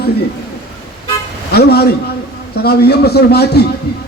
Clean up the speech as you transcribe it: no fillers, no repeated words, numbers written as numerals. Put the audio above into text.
സ്ഥിതി. അത് മാറി. സഖാവ് EMS മാറ്റി.